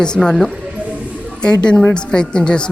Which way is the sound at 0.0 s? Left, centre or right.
Centre.